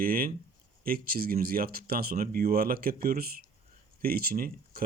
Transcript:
Ek çizgimizi yaptıktan sonra bir yuvarlak yapıyoruz ve içini